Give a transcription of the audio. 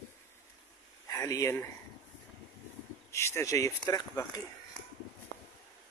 حاليا الشتا جاية في الطريق باقي.